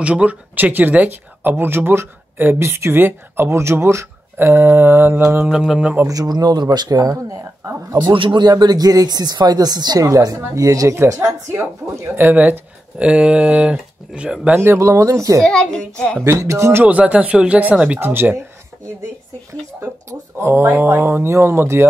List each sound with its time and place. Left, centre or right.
0.0 s speech: centre
5.5 s speech: centre
6.0 s speech: right
8.0 s a man's voice: right
8.5 s speech: right; by 14.6 s centre
14.6 s speech: right
15.4 s a child's voice: centre
16.2 s speech: right
16.8 s speech: centre
20.1 s speech: right